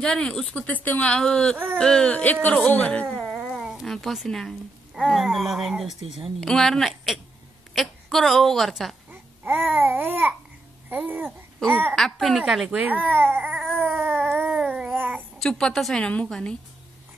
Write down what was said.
नि उसको त्यस्तै उहाँ एक करोड ओ गरेर पसिना आयो। लगाइन्छ उस्तै छ नि। उहाँहरू न एक करोड ओ गर्छ। ऊ आफै निकालेको है, चुप्प त छैन मुख नि।